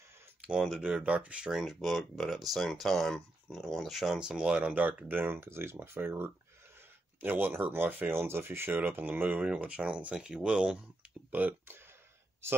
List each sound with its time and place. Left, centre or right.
0.4 s a sound: centre
1.0 s speech: right
1.5 s speech: centre
4.2 s speech: centre
11.3 s speech: right